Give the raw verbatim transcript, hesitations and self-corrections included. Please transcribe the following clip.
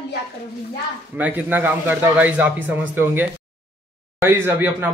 लिया करो भैया। मैं कितना काम करता हूँ गाइस आप ही समझते होंगे। गाइस अभी अपना।